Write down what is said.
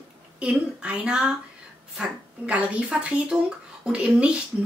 In einer Galerievertretung und eben nicht